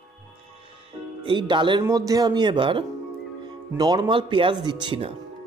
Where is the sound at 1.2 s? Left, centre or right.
Centre.